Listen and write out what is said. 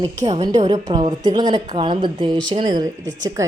എനിക്ക് അവന്റെ ഓരോ പ്രവൃത്തികളിങ്ങനെ കാണുമ്പോൾ ദേഷ്യം ഇങ്ങനെ ഇരച്ച്.